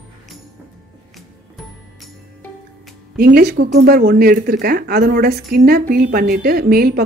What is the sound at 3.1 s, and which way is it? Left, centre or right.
Speech, right.